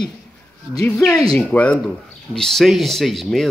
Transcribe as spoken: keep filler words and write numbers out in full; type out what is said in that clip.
De vez em quando, de seis em seis meses,